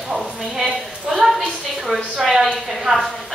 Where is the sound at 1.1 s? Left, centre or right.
Centre.